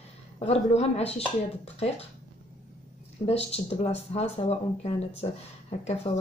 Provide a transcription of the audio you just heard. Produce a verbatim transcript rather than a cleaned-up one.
غربلوها مع شي شوية د الدقيق باش تشد بلاصتها، سواء كانت هكا.